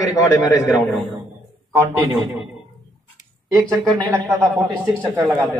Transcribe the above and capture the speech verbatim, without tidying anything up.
Record है मेरा इस ग्राउंड में, कंटिन्यू। एक चक्कर नहीं लगता था, छियालीस चक्कर लगाते।